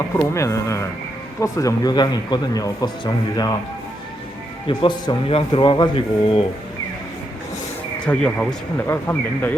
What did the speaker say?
앞으로 오면은 버스 정류장이 있거든요. 버스 정류장. 이 버스 정류장 들어와가지고 자기가 가고 싶은 데 가면 됩니다.